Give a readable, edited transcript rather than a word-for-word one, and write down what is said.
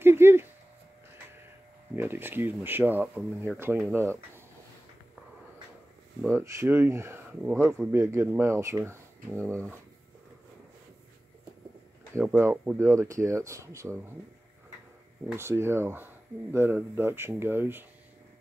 Kitty, kitty. You got to excuse my shop. I'm in here cleaning up. But she will hopefully be a good mouser and help out with the other cats. So we'll see how that introduction goes.